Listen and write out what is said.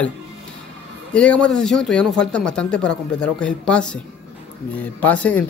Ya llegamos a esta sesión y todavía nos faltan bastante para completar lo que es el pase. El pase.